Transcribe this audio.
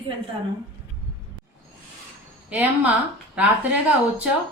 వెళ్తాను. ఏమ్మా, రాత్రేగా వచ్చావు?